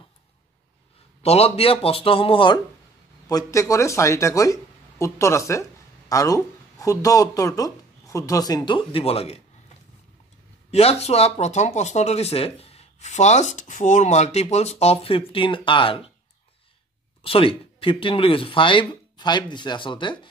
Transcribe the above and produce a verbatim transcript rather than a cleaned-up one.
তলত দিয়া প্ৰশ্নসমূহৰ প্ৰত্যেকৰে চাৰিটাকৈ উত্তৰ আছে আৰু শুদ্ধ উত্তৰটোত শুদ্ধ চিনটো দিব লাগে। ইয়াত চোৱা, প্ৰথম প্ৰশ্নটো দিছে, first four multiples of fifteen are, sorry, fifteen বুলি কৈছে, ফাইভ, ফাইভ দিছে আচলতে।